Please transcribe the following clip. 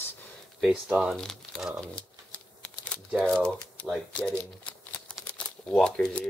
Based on Darrow, like, getting Walker's ear.